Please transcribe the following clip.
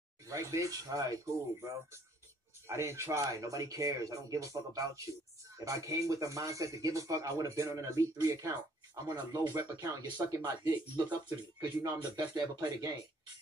Right, bitch? All right, cool, bro. I didn't try. Nobody cares. I don't give a fuck about you. If I came with the mindset to give a fuck, I would have been on an Elite 3 account. I'm on a low rep account. You're sucking my dick. You look up to me because you know I'm the best to ever play the game.